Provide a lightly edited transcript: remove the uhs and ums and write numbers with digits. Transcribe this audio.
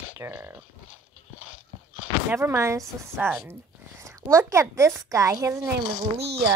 Never mind, it's the sun. Look at this guy. His name is Leo.